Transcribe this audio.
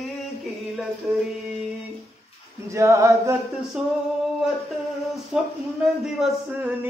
की लकड़ी। जागत सोवत स्वप्न दिवस।